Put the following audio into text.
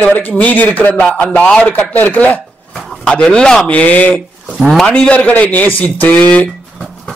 வரைக்கும் மீதி இருக்கிற அந்த 6 கட்டளை இருக்குல்ல, அது எல்லாமே மனிதர்களை நேசித்து.